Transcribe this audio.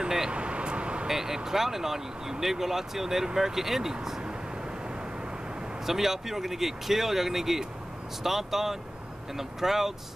Internet and clowning on you, you Negro, Latino, Native American Indians. Some of y'all people are gonna get killed, you're gonna get stomped on in them crowds.